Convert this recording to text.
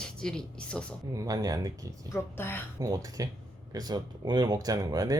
체질이 있어서. 많이 안 느끼지. 부럽다야. 그럼 어떡해? 그래서 오늘 먹자는 거야? 내일?